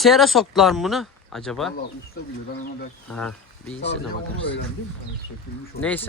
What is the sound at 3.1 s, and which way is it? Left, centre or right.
Speech, centre.